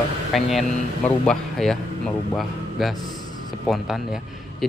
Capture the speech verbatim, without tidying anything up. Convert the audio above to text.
Pengen merubah ya, merubah gas spontan ya. Jadi